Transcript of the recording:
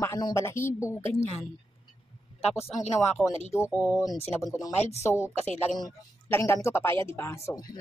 Maanong balahibo, ganyan. Tapos ang ginawa ko, naligo ko, sinabon ko ng mild soap kasi laging gamit ko papaya, di ba? So,